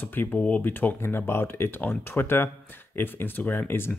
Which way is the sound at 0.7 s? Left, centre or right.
Left.